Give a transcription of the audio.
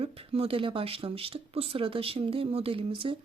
Modele başlamıştık. Bu sırada şimdi modelimizi